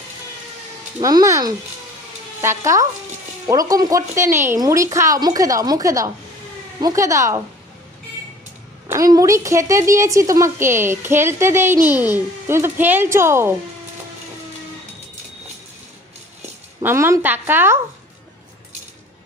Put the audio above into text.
মাম্মাম তাকাও, ওরকম করতে নেই। মুড়ি খাও, মুখে দাও, মুখে দাও, মুখে দাও। আমি মুড়ি খেতে দিয়েছি তোমাকে, খেলতে দেইনি। তুমি তো ফেলছো। মাম্মাম তাকাও।